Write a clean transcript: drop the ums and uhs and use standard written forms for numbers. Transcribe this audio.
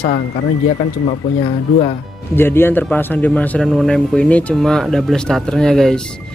Karena dia kan cuma punya dua. Jadi yang terpasang di Master No Name ku ini cuma double starternya guys.